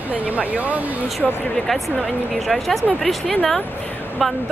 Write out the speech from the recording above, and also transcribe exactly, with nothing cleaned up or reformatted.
Не мое, ничего привлекательного не вижу. А сейчас мы пришли на Ван.